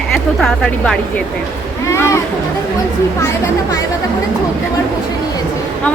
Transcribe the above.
এত তাড়াতাড়ি বাড়ি যেতে। হ্যাঁ, তোমাদের বলছি পায়ে ব্যথা পায়ে ব্যথা করে 14 বার বসে নিয়েছি।